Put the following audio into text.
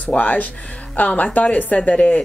Wash. I thought it said that it